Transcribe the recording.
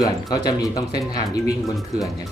เขาจะมีต้องเส้นทางที่วิ่งบนเขื่อนเนี่ย